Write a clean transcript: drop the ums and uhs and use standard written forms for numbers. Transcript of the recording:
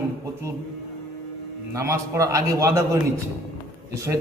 প্রচুর নামাজ পড়ার আগে ওয়াদা করে নিচ্ছে যে সে।